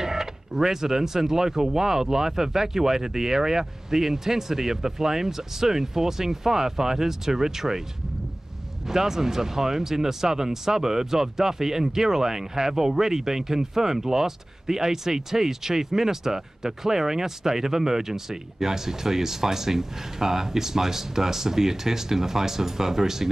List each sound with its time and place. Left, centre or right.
0.0 s speech: centre
8.8 s speech: centre